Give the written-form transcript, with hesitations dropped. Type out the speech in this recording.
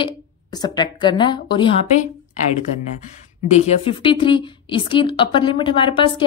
Subtract करना है और यहाँ पे ऐड करना है। देखिए 53, इसकी अपर लिमिट हमारे पास क्या